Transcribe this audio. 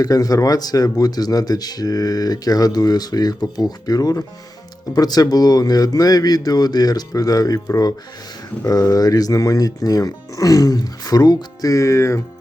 Така інформація, будете знати, як я годую своїх папуг пірур. Про це було не одне відео, де я розповідав і про різноманітні фрукти.